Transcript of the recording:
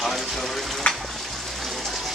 Hot as hell right now.